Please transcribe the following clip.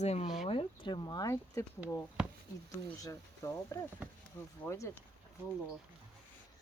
Зимою тримають тепло і дуже добре виводять вологу.